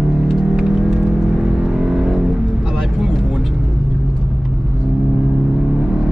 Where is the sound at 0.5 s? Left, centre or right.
Right.